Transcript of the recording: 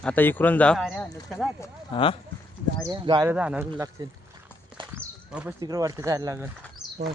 आता इकडून जा. हा, गाड्या जाणार लागतील, वापस तिकडे वरती जायला लागेल.